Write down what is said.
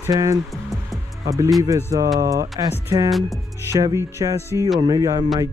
10, I believe it's S10 Chevy chassis, or maybe I might